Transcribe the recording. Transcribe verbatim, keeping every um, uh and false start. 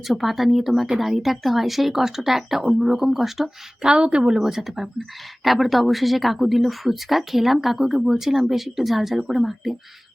পাতা নিয়ে তোমাকে দাঁড়িয়ে থাকতে হয়, সেই কষ্টটা একটা অন্যরকম কষ্ট, কাউকে বলে বোঝাতে পারবো না। তারপরে তো অবশেষে কাকু দিল ফুচকা, খেলাম। কাকুকে বলছিলাম বেশ একটু ঝাল ঝাল করে মাখতে।